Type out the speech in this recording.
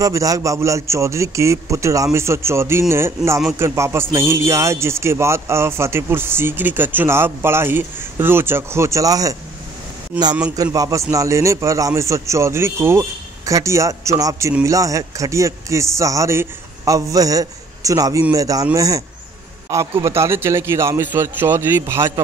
विधायक बाबूलाल चौधरी के पुत्र रामेश्वर चौधरी ने नामांकन वापस नहीं लिया है, जिसके बाद अब फतेहपुर सीकरी का चुनाव बड़ा ही रोचक हो चला है। नामांकन वापस न लेने पर रामेश्वर चौधरी को खटिया चुनाव चिन्ह मिला है। खटिया के सहारे अब वह चुनावी मैदान में है। आपको बताते चलें कि रामेश्वर चौधरी भाजपा।